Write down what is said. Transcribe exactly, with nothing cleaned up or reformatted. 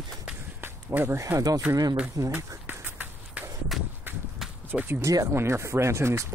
Whatever, I don't remember his name. That's what you get when you're French and you